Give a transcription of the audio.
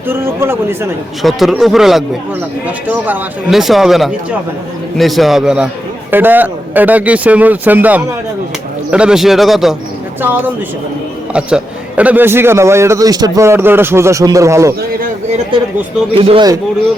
70-এর উপর লাগবে, নিচে নাই। 70-এর উপরে লাগবে। উপরে লাগবে, 10 টাকা আর 5 টাকা। নিচে হবে না? নিচে হবে না। নিচে হবে না। এটা কি সেম সেম দাম? না, এটা বেশি। এটা বেশি। এটা কত? চাওয়া দাম 200। আচ্ছা, এটা বেশি কেন ভাই? এটা তো স্ট্রেট ফরওয়ার্ড করে, এটা সোজা সুন্দর ভালো। এটা তো গোস্ত। কিন্তু ভাই, বডিও।